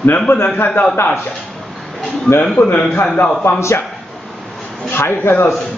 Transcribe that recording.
能不能看到大小？能不能看到方向？还看到什么？